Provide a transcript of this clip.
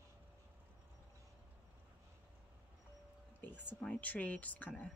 The base of my tree, just kind of